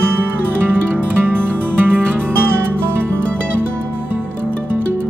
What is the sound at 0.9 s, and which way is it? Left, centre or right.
Music, right.